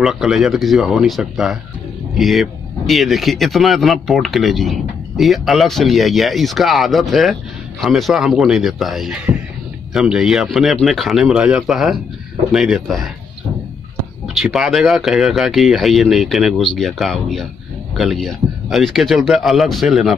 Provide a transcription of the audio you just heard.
बड़ा कलेजा तो किसी का हो नहीं सकता है। ये देखिए इतना इतना पोट कलेजी ये अलग से लिया गया है। इसका आदत है हमेशा हमको नहीं देता है ये, समझे। ये अपने अपने खाने में रह जाता है, नहीं देता है, छिपा देगा, कहेगा का कि है ये नहीं, कहने घुस गया, का हो गया, गल गया। अब इसके चलते अलग से लेना।